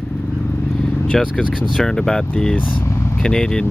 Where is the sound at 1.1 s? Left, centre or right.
Centre.